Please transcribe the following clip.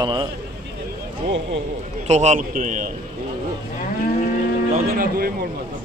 Sana Oh oh oh. Tokalık diyorsun ya. Tadına doyum olmaz.